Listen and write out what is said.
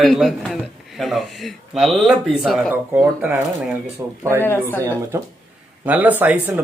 കണ്ടോ, നല്ല പീസാണ് കേട്ടോ. കോട്ടൺ ആണ്, നിങ്ങൾക്ക് സൂപ്പറായിട്ട് യൂസ് ചെയ്യാൻ പറ്റും. നല്ല സൈസ് ഉണ്ട്.